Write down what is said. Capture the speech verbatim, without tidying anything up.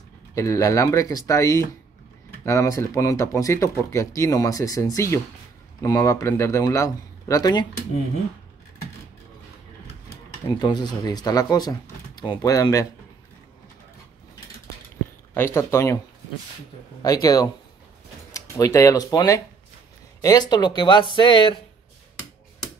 El alambre que está ahí, nada más se le pone un taponcito porque aquí nomás es sencillo. Nomás va a prender de un lado. ¿Verdad, Toño? Uh-huh. Entonces así está la cosa, como pueden ver. Ahí está Toño. Ahí quedó. Ahorita ya los pone. Esto lo que va a hacer.